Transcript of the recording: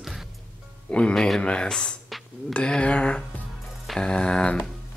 We made a mess there and.